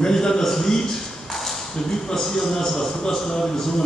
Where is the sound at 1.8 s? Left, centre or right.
Centre.